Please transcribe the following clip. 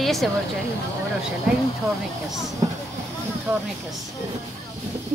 Ես եմ որոշել, այ իմ թոռնիկս, իմ թոռնիկս։